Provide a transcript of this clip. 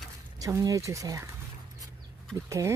정리해 주세요. 밑에.